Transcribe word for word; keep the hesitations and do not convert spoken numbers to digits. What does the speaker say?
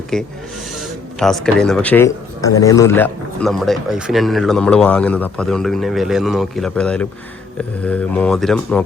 ഒക്കെ ടാസ്ക് കഴിയുന്നത്. പക്ഷേ അങ്ങനെയൊന്നുമില്ല, നമ്മുടെ വൈഫിന് തന്നെയല്ലോ നമ്മൾ വാങ്ങുന്നത്. അപ്പോൾ അതുകൊണ്ട് പിന്നെ വിലയൊന്നും നോക്കിയില്ല. അപ്പോൾ ഏതായാലും ഏഹ്, മോതിരം.